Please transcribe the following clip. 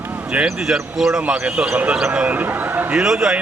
జయంతి జరుపుకోవడం మాకు ఎంతో సంతోషంగా ఉంది. ఈరోజు.